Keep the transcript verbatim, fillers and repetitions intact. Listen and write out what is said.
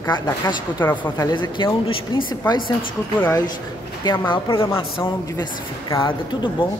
Da Caixa Cultural Fortaleza, que é um dos principais centros culturais, tem a maior programação diversificada. Tudo bom?